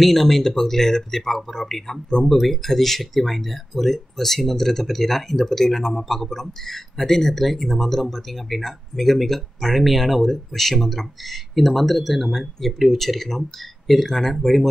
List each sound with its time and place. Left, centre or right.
0.0 s speech: centre